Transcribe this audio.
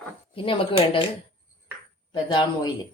പിന്നെ നമുക്ക് വേണ്ടത് ബദാം ഓയിൽ.